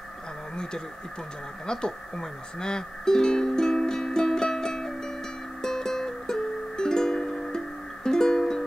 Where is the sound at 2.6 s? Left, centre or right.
Centre.